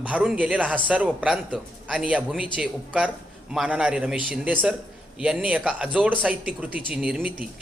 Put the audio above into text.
भारून गेलेला हा सर्व प्रांत आणि या भूमीचे उपकार मानणारे रमेश शिंदे सर यांनी एका अजोड साहित्यकृतीची निर्मिती.